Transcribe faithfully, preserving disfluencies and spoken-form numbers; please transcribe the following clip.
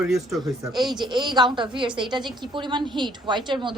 Restock হয়েছে। এই যে এই গাউনটা ভিউয়ার্স, এইটা যে কি পরিমাণ হিট হোয়াইটের মধ্যে।